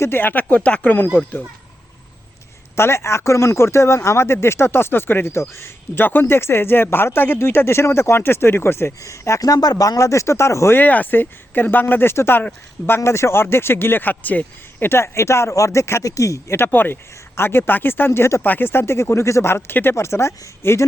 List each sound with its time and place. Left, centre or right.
0.0 s speech: left
2.7 s speech: left
9.0 s speech: left
9.4 s speech: left
10.8 s speech: left
16.6 s speech: left
18.4 s speech: left